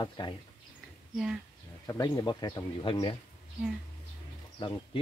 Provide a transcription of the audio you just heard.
Cây. Dạ. Sắp đến nhà bác sẽ trồng nhiều hơn nữa. Dạ. Đang.